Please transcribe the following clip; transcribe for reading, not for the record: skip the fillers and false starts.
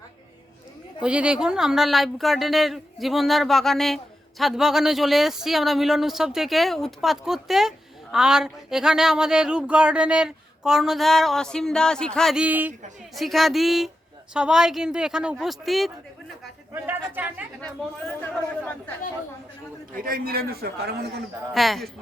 ওই যে দেখুন, আমরা লাইফ গার্ডেনের জীবনধার বাগানে, ছাদ বাগানে চলে এসেছি আমরা মিলন উৎসব থেকে উৎপাত করতে। আর এখানে আমাদের রূপ গার্ডেনের কর্ণধার অসীম দা, শিখাদি সবাই কিন্তু এখানে উপস্থিত। এটাই মিলন উৎসব, কারো মনে কোনো হ্যাঁ।